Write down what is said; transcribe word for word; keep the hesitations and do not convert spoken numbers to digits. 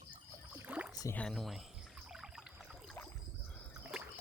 สี่ห้าหน่วย.